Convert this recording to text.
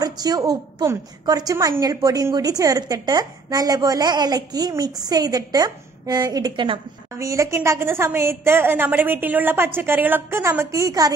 കുറച്ച് ഉപ്പും കുറച്ച് മഞ്ഞൾപ്പൊടിയും കൂടി ചേർത്തിട്ട് നല്ലപോലെ ഇളക്കി മിക്സ് ചെയ്തിട്ട് എടുക്കണം. അവിയലൊക്കെ ഉണ്ടാക്കുന്ന സമയത്ത് നമ്മുടെ വീട്ടിലുള്ള പച്ചക്കറികളൊക്കെ നമുക്ക് ഈ കറി